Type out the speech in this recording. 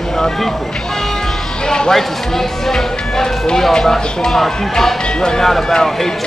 Our people righteously, but we are about defending our people. We are not about hatred.